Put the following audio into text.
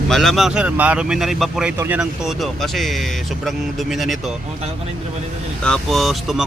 Malamang sir, marumi na rin evaporator niya ng todo kasi sobrang dumi na nito. Oh, tagal ko na yung trabaho nito. Tapos tumakbo.